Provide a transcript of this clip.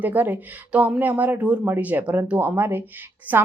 કરે તો અમને અમારા ઢોર મળી જાય, પરંતુ અમારે.